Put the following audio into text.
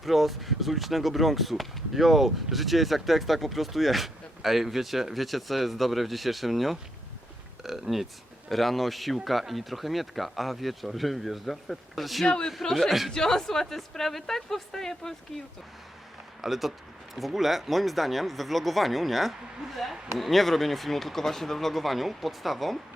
Wprost z ulicznego Bronxu. Yo, życie jest jak tekst, tak po prostu jest. Ej, wiecie, co jest dobre w dzisiejszym dniu? Nic. Rano siłka i trochę mietka, a wieczorem wjeżdża fetka. Biały proszek, dziąsła, te sprawy. Tak powstaje polski YouTube. Ale to w ogóle, moim zdaniem, we vlogowaniu, nie? Nie w robieniu filmu, tylko właśnie we vlogowaniu, podstawą.